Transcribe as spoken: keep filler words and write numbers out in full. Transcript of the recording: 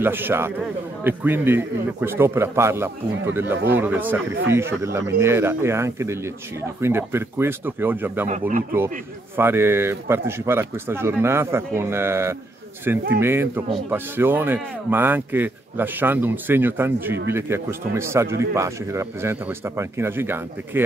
Lasciato. E quindi quest'opera parla appunto del lavoro, del sacrificio, della miniera e anche degli eccidi. Quindi è per questo che oggi abbiamo voluto fare, partecipare a questa giornata con eh, sentimento, con passione, ma anche lasciando un segno tangibile che è questo messaggio di pace che rappresenta questa panchina gigante che